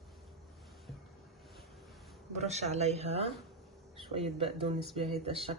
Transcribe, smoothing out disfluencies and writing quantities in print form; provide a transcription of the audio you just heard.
برش عليها شوية بقدونس بهيدا الشكل.